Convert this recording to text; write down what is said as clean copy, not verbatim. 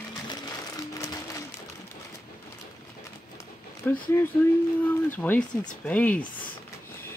But seriously, all this wasted space.